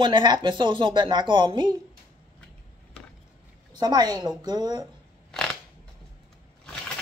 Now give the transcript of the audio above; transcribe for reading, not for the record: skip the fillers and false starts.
Wouldn't have happened. So better not call me. Somebody ain't no good.